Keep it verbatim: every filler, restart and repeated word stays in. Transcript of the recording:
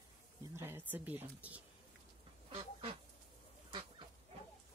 Мне нравится беленький.